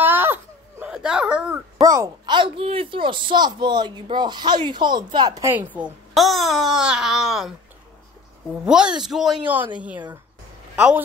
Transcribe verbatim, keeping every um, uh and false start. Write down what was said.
That hurt. Bro, I literally threw a softball at you, bro. How you call that painful? Um, what is going on in here? I was